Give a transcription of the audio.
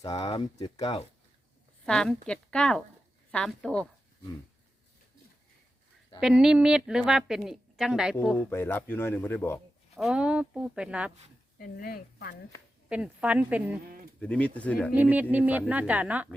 379 379สามตัว อืม เป็นนิมิตหรือว่าเป็นจังไดปู ปูไปรับอยู่หน้อยหนึ่งไม่ได้บอก โอ้ปูไปรับ เป็นเลขฝัน เป็นฟันเป็น เป็นนิมิตซื่อๆเนี่ย นิมิตนิมิตเนาะจ้ะเนาะ